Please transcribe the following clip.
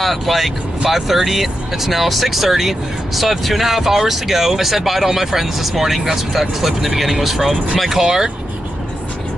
At like 5:30. It's now 6:30, so I have 2.5 hours to go. I said bye to all my friends this morning. That's what that clip in the beginning was from. My car.